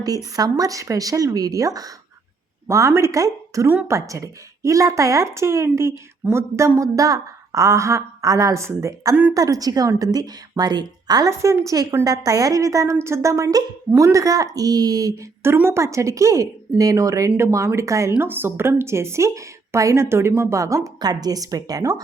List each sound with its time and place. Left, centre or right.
0.0 s speech: right
2.6 s a woman's voice: right
9.3 s speech: right
11.1 s a woman's voice: right
15.6 s a woman's voice: right
18.2 s a woman's voice: right